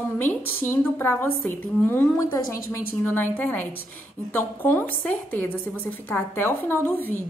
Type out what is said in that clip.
Mentindo pra você. Tem muita gente mentindo na internet. Então, com certeza, se você ficar até o final do vídeo,